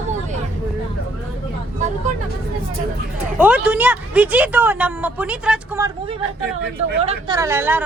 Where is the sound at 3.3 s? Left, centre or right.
Centre.